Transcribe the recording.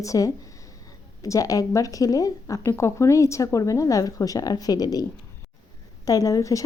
যা একবার খেলে আপনি কখনোই ইচ্ছা করবে না লাউয়ের খোসা আর ফেলে দিই। তাই লাউয়ের খোসা।